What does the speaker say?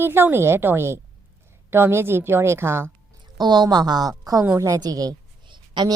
လှုပ်နေရဲ့တော်ရဲ့။ဒေါ်မြင့်ကြီးပြောတဲ့အခါဦးအောင်မောင်ဟာခုံကိုလှမ်းကြည့်တယ်။အမြ